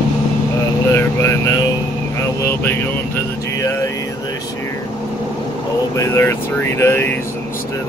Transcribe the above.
Let everybody know I will be going to the GIE this year. I will be there 3 days instead